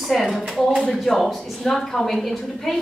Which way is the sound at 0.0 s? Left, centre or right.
Centre.